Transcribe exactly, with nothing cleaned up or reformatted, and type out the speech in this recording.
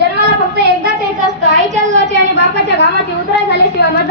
जन्माला फक्त एकदाच यायचं असतं. आईच्या दुधाची आणि बापाच्या घामाची उतराय झाल्याशिवाय.